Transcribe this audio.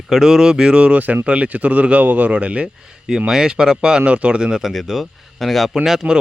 ಕಡೂರು ಬೀರೂರು ಸೆಂಟ್ರಲ್ಲಿ ಚಿತ್ರದುರ್ಗ ಹೋಗೋ ರೋಡಲ್ಲಿ ಈ ಮಹೇಶ್ ಪರಪ್ಪ ಅನ್ನೋರ ತೋಟದಿಂದ ತಂದಿದ್ದು. ನನಗೆ ಆ ಪುಣ್ಯಾತ್ಮರು.